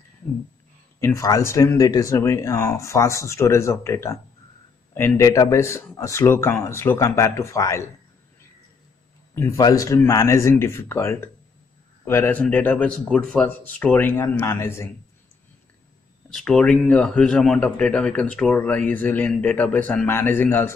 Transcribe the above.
In FileStream, that is fast storage of data. In database, slow compared to file. In FileStream, managing difficult, whereas in database, good for storing and managing. Storing a huge amount of data we can store easily in database, and managing also.